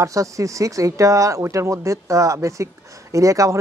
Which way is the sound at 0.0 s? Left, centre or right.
Right.